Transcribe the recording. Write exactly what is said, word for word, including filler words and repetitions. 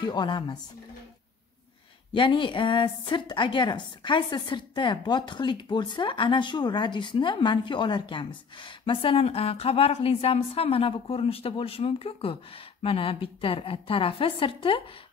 Olamiz. Ya'ni e, sirt, agar qaysi sirtda botiqlik bo'lsa, ana shu radiusni manfiy olar ekanmiz. Masalan, e, qabariq linzamiz ham mana bu ko'rinishda bo'lishi mumkin-ku. Mana bitta tarafi sirti.